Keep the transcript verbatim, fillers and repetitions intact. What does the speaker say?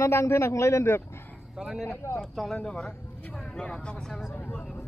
Nó đang thế này không lấy lên được. Cho lên đây này, cho, cho lên được rồi đấy. Cho cái xe lên.